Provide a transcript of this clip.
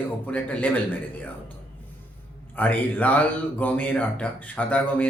ওপরে একটা লেবেল মেরে দেওয়া হতো। আর এই লাল গমের আটা, সাদা গমের।